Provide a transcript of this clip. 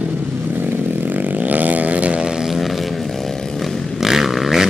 (no speech)